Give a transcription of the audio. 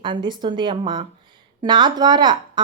అందిస్తుంది అమ్మా. నా ద్వారా.